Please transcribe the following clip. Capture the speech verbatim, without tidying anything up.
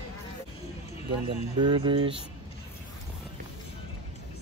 Getting them burgers.